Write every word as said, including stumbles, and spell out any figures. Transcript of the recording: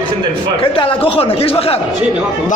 Virgen del Faro. ¿Qué tal, la cojona? ¿Quieres bajar? Sí, me bajo.